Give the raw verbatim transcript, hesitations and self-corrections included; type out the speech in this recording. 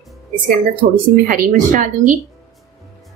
इसके अंदर थोड़ी सी मैं हरी मिर्च डाल दूंगी।